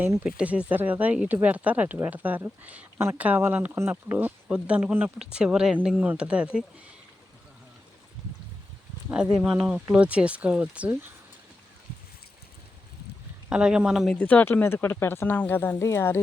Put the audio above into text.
Line పెట్టేసేసారు కదా, ఇటు పెడతారు అటు పెడతారు. మనకు కావాలనుకున్నప్పుడు వద్దనుకున్నప్పుడు చివరి ఎండింగ్ ఉంటుంది, అది మనం క్లోజ్ చేసుకోవచ్చు. అలాగే మనం మిద్దె తోటల మీద కూడా పెడుతున్నాం కదండి.